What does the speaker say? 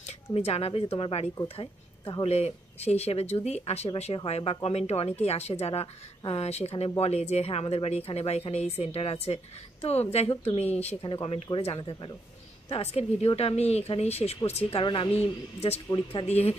তুমি জানাবে যে তোমার বাড়ি কোথায়, তাহলে সেই হিসেবে যদি আশেপাশে হয় বা কমেন্টে অনেকেই আসে যারা সেখানে বলে যে হ্যাঁ আমাদের বাড়ি এখানে বা এখানে এই সেন্টার আছে, তো যাই হোক তুমি সেখানে কমেন্ট করে জানাতে পারো। তো আজকের ভিডিওটা আমি এখানেই শেষ করছি, কারণ আমি জাস্ট পরীক্ষা দিয়ে